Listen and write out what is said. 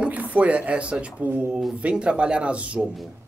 Como que foi essa, tipo, vem trabalhar na Zomo?